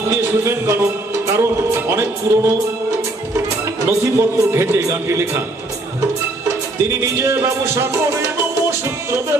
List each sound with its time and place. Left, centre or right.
0.1 s speech: right
1.3 s music: right
4.0 s a man's voice: right
6.8 s music: right